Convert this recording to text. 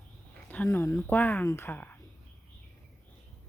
ถนนกว้างค่ะ